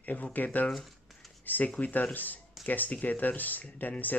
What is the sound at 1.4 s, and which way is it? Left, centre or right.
Speech, left.